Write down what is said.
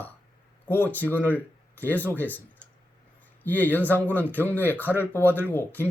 고 직언을 계속했습니다. 이에 연산군은 경로에 칼을 뽑아들고 김.